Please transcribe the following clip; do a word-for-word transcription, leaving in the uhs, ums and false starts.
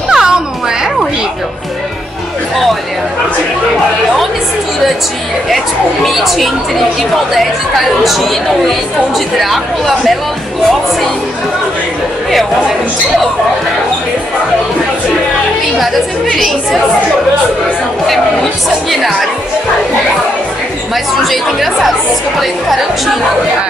Não, não é horrível. Olha, é uma mistura de... É tipo um meet entre Evil Dead, Tarantino e Conde Drácula, Bela Lugosi. Meu, é muito louco. Tem várias referências. É muito sanguinário. Mas de um jeito engraçado, por isso que eu falei do Tarantino.